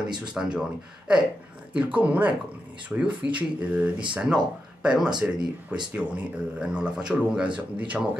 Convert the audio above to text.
Di Su Stangioni. E il comune, con i suoi uffici, disse no per una serie di questioni, non la faccio lunga, diciamo che.